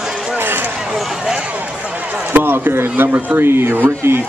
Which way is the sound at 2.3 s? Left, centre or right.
Right.